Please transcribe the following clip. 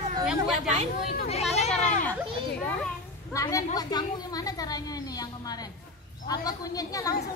Yang buat jamu itu gimana caranya? Kemarin buat jamu gimana caranya ini yang kemarin? Apa kunyitnya langsung?